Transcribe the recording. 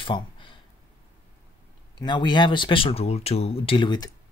Form. Now we have a special rule to deal with.